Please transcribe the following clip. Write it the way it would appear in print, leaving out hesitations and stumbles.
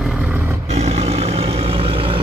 (no speech)